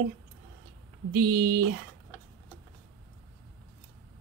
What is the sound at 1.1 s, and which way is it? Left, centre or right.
Speech, right.